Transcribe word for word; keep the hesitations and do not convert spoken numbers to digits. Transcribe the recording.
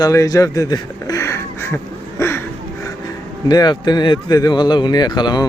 Yakalayacağım dedi. Ne yaptı ne etti dedim, vallahi bunu yakalamam.